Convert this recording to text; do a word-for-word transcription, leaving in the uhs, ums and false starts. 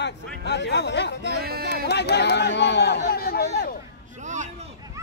Vamos, ya.